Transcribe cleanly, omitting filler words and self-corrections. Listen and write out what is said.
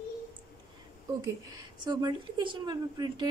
Okay, so multiplication will be printed.